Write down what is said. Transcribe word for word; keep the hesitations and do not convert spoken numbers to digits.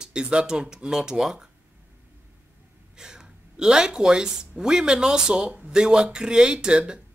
Is that not, not work? Likewise, women also, they were created.